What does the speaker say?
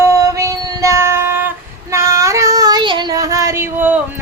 Govinda Narayana Hari Om.